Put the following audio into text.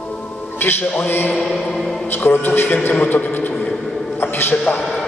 Pisze o niej, skoro Duch Święty mu to dyktuje, a pisze tak.